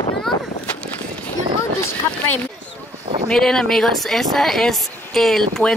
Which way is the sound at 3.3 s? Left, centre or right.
Centre.